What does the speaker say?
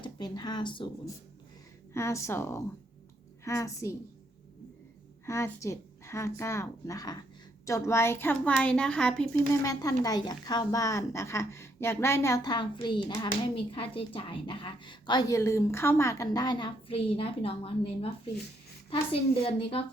จะเป็น 50 52 54 57 59 นะคะ จดไว้แคปไว้นะคะ พี่พี่แม่แม่ท่านใดอยากเข้าบ้านนะคะ อยากได้แนวทางฟรีนะคะ ไม่มีค่าใช้จ่ายนะคะ ก็อย่าลืมเข้ามากันได้นะฟรีนะพี่น้องว่าเน้นว่าฟรี ถ้าสิ้นเดือนนี้ก็